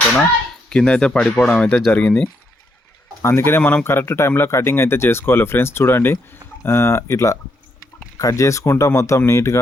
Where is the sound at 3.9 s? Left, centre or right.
Left.